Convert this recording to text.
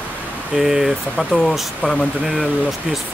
Zapatos para mantener los pies.